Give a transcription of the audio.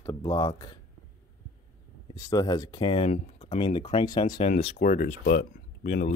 The block, it still has a cam, I mean the crank sensor and the squirters, but we're gonna